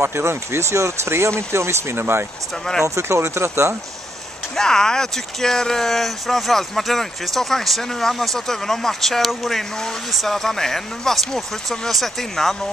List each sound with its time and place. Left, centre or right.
0.0 s speech: right
2.8 s speech: right
4.6 s speech: centre